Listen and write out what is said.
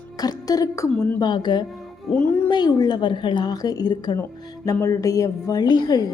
கர்த்தருக்கு முன்பாக உண்மை உள்ளவர்களாக இருக்கணும். நம்மளுடைய வழிகள்.